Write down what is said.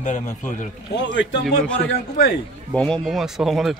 Beraman so'ydirib. O o'kdan bor ekan-ku bay. Bomo, assalomu alaykum.